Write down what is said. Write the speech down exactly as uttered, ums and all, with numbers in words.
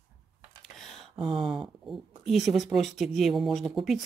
Если вы спросите, где его можно купить,